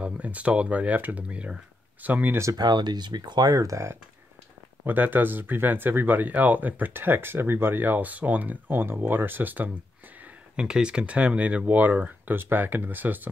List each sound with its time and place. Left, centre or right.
0.0 s speech: centre
2.5 s speech: right
4.8 s speech: right
10.5 s speech: centre